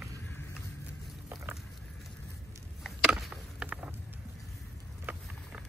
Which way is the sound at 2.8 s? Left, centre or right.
Centre.